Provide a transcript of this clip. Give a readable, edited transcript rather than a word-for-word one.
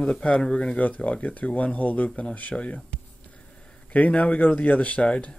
The pattern we're going to go through. I'll get through one whole loop and I'll show you. Okay, now we go to the other side.